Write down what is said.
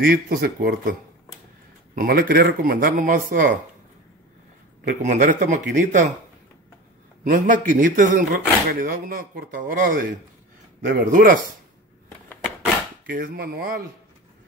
Se corta. Nomás le quería recomendar esta maquinita. No es maquinita, es en realidad una cortadora de verduras, que es manual.